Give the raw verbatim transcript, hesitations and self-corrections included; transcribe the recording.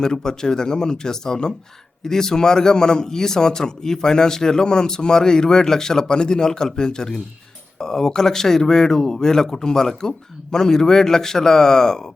మెరుగుపరిచే విధంగా మనం చేస్తూ ఉన్నాం. ఇది సుమారుగా మనం ఈ సంవత్సరం ఈ ఫైనాన్షియల్ ఇయర్లో మనం సుమారుగా ఇరవై ఏడు లక్షల పని దినాలు కల్పించడం జరిగింది. ఒక లక్ష ఇరవై ఏడు వేల కుటుంబాలకు మనం ఇరవై ఏడు లక్షల.